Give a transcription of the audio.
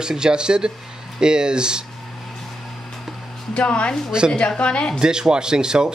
Suggested is Dawn with a duck on it. Dishwashing soap.